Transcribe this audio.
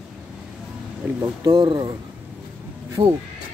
El doctor Fu.